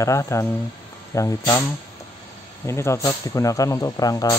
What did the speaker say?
Merah dan yang hitam. Ini cocok digunakan untuk perangka